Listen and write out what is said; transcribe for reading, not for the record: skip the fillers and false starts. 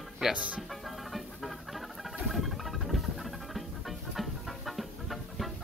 Yes.